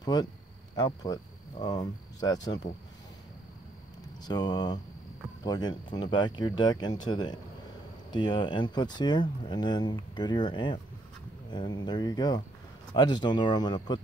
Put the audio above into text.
Input, output. It's that simple. So plug it from the back of your deck into the inputs here, and then go to your amp, and there you go. I just don't know where I'm going to put